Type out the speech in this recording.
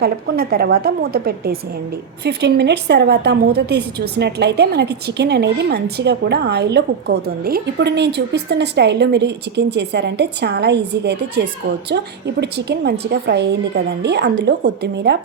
కలుపుకున్న తర్వాత మూత పెట్టేసేయండి. 15 మినిట్స్ తర్వాత మూత తీసి చూసినట్లయితే మనకి చికెన్ అనేది మంచిగా కూడా ఆయిల్లో కుక్ అవుతుంది. ఇప్పుడు నేను చూపిస్తున్న స్టైల్లో మీరు చికెన్ చేశారంటే చాలా ఈజీగా అయితే చేసుకోవచ్చు. ఇప్పుడు చికెన్ మంచిగా ఫ్రై అయింది కదండి. అందులో కొత్తిమీర,